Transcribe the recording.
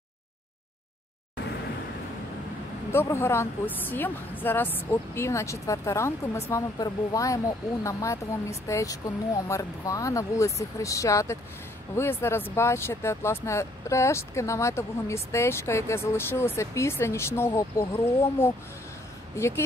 Доброго ранку усім. Зараз о 3:30 ранку ми з вами перебуваємо у наметовому містечку номер 2 на вулиці Хрещатик. Ви зараз бачите, власне, рештки наметового містечка, яке залишилося після нічного погрому, який